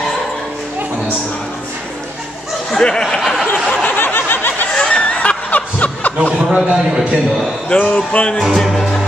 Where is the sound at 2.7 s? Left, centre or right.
Centre.